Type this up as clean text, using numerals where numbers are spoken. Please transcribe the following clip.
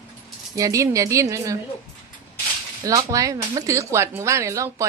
อย่าดิ้นอย่าดิ้นมัน ล็อกไว้มันถือขวดหมู่บ้านเนี่ยลองปล่อย